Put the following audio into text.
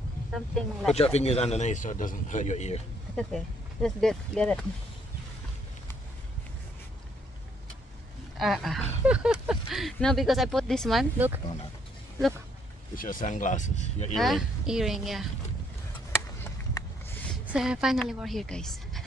Something like Put your fingers underneath so it doesn't hurt your ear. It's okay. Just get it. No, because I put this one. Look. Oh no. Look. It's your sunglasses. Your earring. Huh? Earring, yeah. So finally we're here, guys.